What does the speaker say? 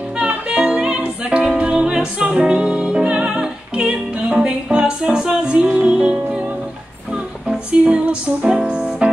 A beleza que não é só minha, que também passa sozinha. Ah, se ela soubesse.